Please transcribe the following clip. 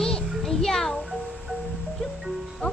Ayaw.